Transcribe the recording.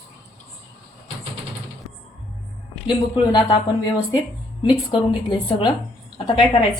लिंबू पिळून आता आपण व्यवस्थित मिक्स करून घेतले सगळं. आता काय करायचं?